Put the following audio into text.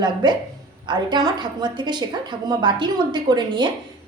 লাগবে। আর এটা আমার ঠাকুমার থেকে শেখা। ঠাকুমা বাটির মধ্যে করে নিয়ে।